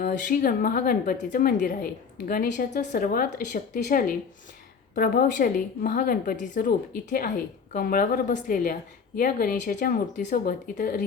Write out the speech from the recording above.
श्री महागणपतीचं मंदिर आहे. गणेशाचं सर्वात शक्तिशाली, प्रभावशाली महागणपतीचं रूप इथे आहे. कमळावर बसलेल्या या गणेशाच्या मूर्तीसोबत इथं.